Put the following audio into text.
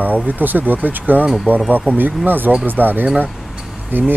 Salve, torcedor atleticano, bora vá comigo nas obras da Arena MRV.